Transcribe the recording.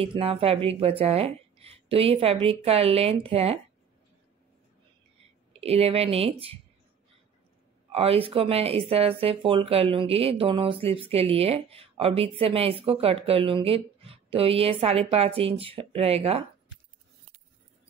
इतना फैब्रिक बचा है। तो ये फैब्रिक का लेंथ है 11 इंच और इसको मैं इस तरह से फोल्ड कर लूँगी दोनों स्लीव्स के लिए और बीच से मैं इसको कट कर लूँगी। तो ये 5.5 इंच रहेगा।